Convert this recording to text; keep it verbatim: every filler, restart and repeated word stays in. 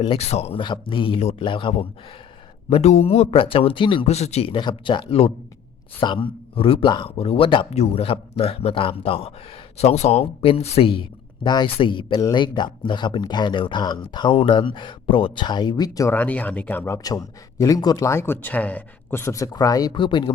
เป็นเลขสองนะครับ นี่หลุดแล้วครับผม มาดูงวดประจำวันที่ หนึ่ง พฤศจิกนะครับ จะหลุดซ้ำหรือเปล่าหรือว่าดับอยู่นะครับนะมาตามต่อ สอง สอง เป็น สี่ ได้ สี่ เป็นเลขดับนะครับ เป็นแค่แนวทางเท่านั้นโปรดใช้วิจารณญาณในการรับชม อย่าลืมกดไลค์กดแชร์ กด Subscribe เพื่อเป็นกำ